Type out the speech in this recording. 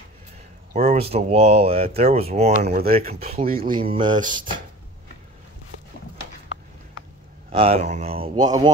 Where was the wall at? There was one where they completely missed. I don't know.